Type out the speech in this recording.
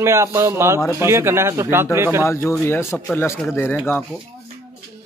में आप माल क्लियर करना है तो स्टॉक का माल जो भी है सब पर लेस करके दे रहे हैं गाँव को।